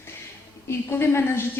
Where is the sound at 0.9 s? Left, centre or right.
Left.